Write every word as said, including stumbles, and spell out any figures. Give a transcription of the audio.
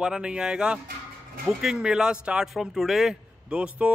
दोबारा नहीं आएगा। Booking Mela start from today दोस्तों।